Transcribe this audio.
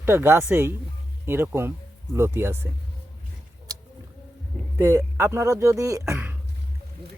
একটা গাছেই এরকম লতি আছে। তে আপনারা যদি